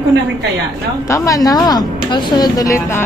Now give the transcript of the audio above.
Ko na rin kaya, no? Tama na. Susunod ulit.